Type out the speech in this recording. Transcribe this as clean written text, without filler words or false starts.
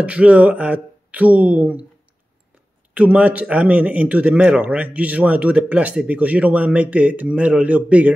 Drill too much, I mean, into the metal, right? You just want to do the plastic because you don't want to make the metal a little bigger.